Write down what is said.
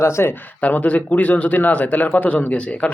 আছে, তার মধ্যে যে 20 জন যদি না যায় তাহলে আর কতজন গেছে? কারণ।